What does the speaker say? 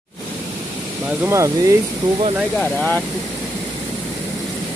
Mais uma vez, chuva na Igarashi.